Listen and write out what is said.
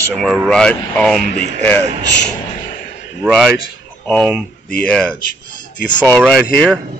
And we're right on the edge. Right on the edge. If you fall right here,